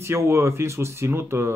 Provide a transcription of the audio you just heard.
Eu fiind susținut